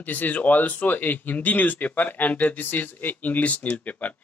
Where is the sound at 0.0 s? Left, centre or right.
Left.